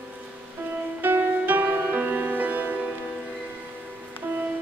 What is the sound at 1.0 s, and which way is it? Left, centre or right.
Music, right.